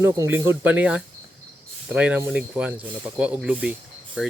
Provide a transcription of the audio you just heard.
No, kung linghod pa niya. Try na mo nig kuan. So napakuha og lubi.